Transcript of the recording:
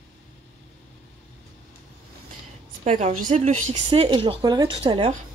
C'est pas grave, j'essaie de le fixer et je le recollerai tout à l'heure.